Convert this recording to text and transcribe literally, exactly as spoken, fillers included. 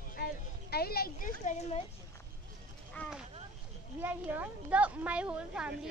I, I like this very much, and we are here. The my whole family.